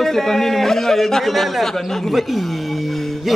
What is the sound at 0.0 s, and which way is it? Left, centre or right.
A man's voice, centre.